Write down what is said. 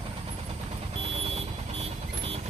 (no speech)